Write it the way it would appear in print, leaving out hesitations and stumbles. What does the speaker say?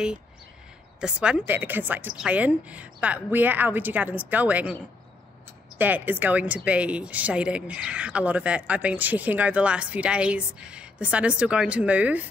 This one that the kids like to play in, but where our veggie garden's going, that is going to be shading a lot of it. I've been checking over the last few days. The sun is still going to move.